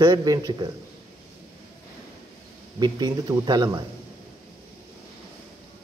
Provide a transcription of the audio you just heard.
Third ventricle between the two thalami.